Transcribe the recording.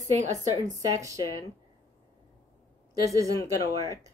Seeing a certain section, this isn't gonna work.